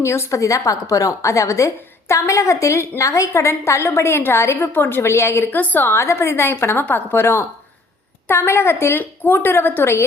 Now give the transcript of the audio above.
News பத்தி தான் பார்க்க போறோம். அதாவது தமிழகத்தில் நகைக்கடன் தள்ளுபடி என்ற அறிவிப்பு ஒன்று வெளியாகியிருக்கு. ஸோ அதை பத்தி தான் இப்போ நம்ம பார்க்க போறோம். தமிழகத்தில் கூட்டுறவுத்துறையில்